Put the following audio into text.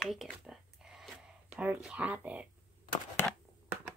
Take it, but I already have it.